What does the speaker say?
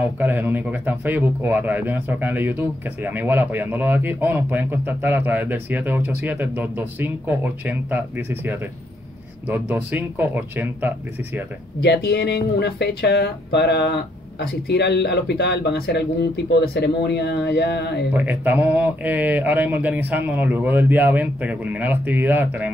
Buscar, es el único que está en Facebook, o a través de nuestro canal de YouTube, que se llama igual, Apoyándolo de Aquí, o nos pueden contactar a través del 787-225-8017. 225-8017. ¿Ya tienen una fecha para asistir al hospital? ¿Van a hacer algún tipo de ceremonia allá? Pues estamos ahora mismo organizándonos luego del día 20, que culmina la actividad. Tenemos